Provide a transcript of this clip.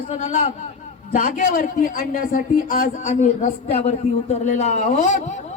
शासनाला जागेवरती आणण्यासाठी आज आम्ही रस्त्यावरती उतरलेला आहोत.